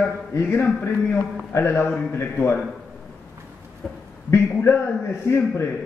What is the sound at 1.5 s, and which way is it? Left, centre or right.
Speech, left.